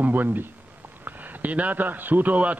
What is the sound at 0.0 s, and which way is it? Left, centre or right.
A man's voice, right.